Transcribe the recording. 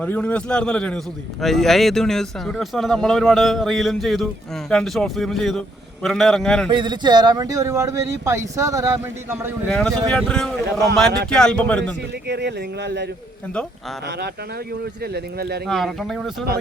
ഒരു യൂണിവേഴ്സിലായിരുന്നല്ലോ രേണുസുധി. അത് ഏത് യൂണിവേഴ്സാ? യൂണിവേഴ്സ് പറഞ്ഞാൽ നമ്മൾ ഒരുപാട് റീലും ചെയ്തു, രണ്ട് ഷോർട്ട് ഫിലിമും ചെയ്തു, ഒരെണ്ണം ഇറങ്ങാനുണ്ട്. ഇതിൽ ചേരാൻ വേണ്ടി ഒരുപാട് പേര് ഈ പൈസ തരാൻ വേണ്ടി നമ്മുടെ രേണുസുധിയായിട്ടൊരു റൊമാൻറ്റിക് ആൽബം വരുന്നുണ്ട്. കയറിയല്ലേ നിങ്ങളെല്ലാരും? എന്തോ? ആറാട്ടണ്ണ യൂണിവേഴ്സിറ്റി അല്ലേ നിങ്ങളെല്ലാരും? ആറട്ടെണ്ണ യൂണിവേഴ്സിൽ.